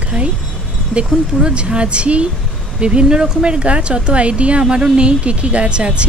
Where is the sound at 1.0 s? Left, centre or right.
Centre.